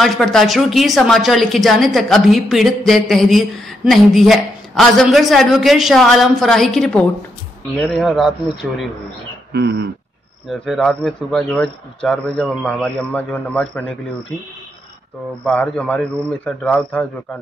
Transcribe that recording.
जांच पड़ताल शुरू की। समाचार लिखे जाने तक अभी पीड़ित ने तहरीर नहीं दी है। आजमगढ़ से एडवोकेट शाह आलम फराही की रिपोर्ट। मेरे यहाँ रात में चोरी हुई है। जैसे रात में सुबह जो है 4 बजे जब हमारी अम्मा जो है नमाज पढ़ने के लिए उठी तो बाहर जो हमारे रूम में ऐसा ड्राव था जो।